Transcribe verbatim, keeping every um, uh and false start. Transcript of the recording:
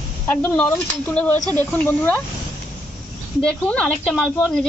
একদম নরম তুলতুলে হয়েছে। দেখুন বন্ধুরা, দেখুন আরেকটা মালপোয়া ভেজে।